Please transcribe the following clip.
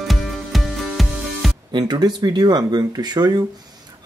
In today's video, I'm going to show you